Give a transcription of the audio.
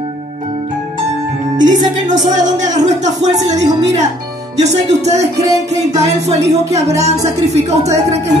Y dice que no sabe dónde agarró esta fuerza y le dijo: mira, yo sé que ustedes creen que Ismael fue el hijo que Abraham sacrificó. Ustedes creen que es